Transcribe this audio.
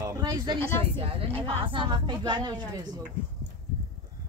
رئیس زنی سایده. لأني اصلا حقی دوانه وش بيزي.